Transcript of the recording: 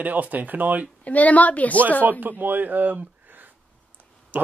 Get it off then? Can I? I mean, there might be a What if I put my